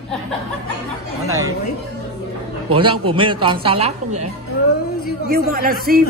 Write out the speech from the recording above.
Món này. Ủa sao của mình là toàn salad không vậy? Ừ, gọi là.